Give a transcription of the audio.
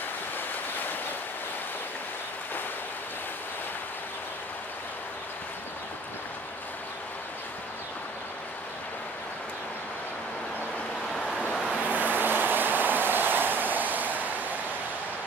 (no speech)